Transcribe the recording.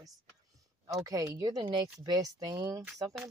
Okay, you're the next best thing. Something.